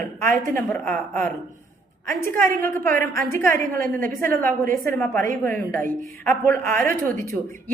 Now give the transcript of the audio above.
ആയത്ത് നമ്പർ 6. 5 കാര്യങ്ങൾക്ക് പകരം 5 കാര്യങ്ങൾ എന്ന് നബി സല്ലല്ലാഹു അലൈഹി വസല്ലമ പറയുകയുണ്ടായി. അപ്പോൾ ആരോ ചോദിച്ചു,